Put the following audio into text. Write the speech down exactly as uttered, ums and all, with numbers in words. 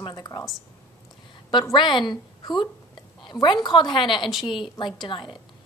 One of the girls. But Ren, who, Ren called Hannah and she, like, denied it.